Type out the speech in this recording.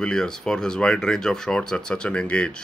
Villiers for his wide range of shots at such an young age.